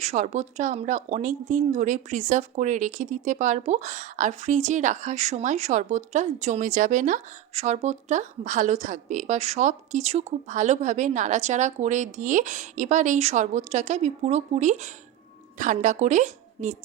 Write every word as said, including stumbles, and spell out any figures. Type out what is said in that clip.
শরবতটা আমরা অনেক দিন ধরে প্রিজার্ভ করে রেখে দিতে পারবো, আর ফ্রিজে রাখার সময় শরবতটা জমে যাবে না, শরবতটা ভালো থাকবে। এবার সব কিছু খুব ভালোভাবে নাড়াচাড়া করে দিয়ে এবার এই শরবতটাকে আমি পুরোপুরি ঠান্ডা করে নিচ্ছি।